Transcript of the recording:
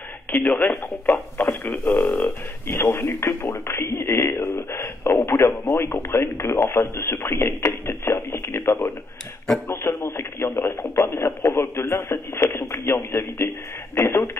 qui ne resteront pas parce que ils sont venus que pour le prix et au bout d'un moment, ils comprennent qu'en face de ce prix, il y a une qualité de service qui n'est pas bonne. Donc non seulement ces clients ne resteront pas, mais ça provoque de l'insatisfaction client vis-à-vis des autres.